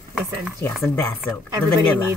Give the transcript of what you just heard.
Listen. She got some bath soap. Everybody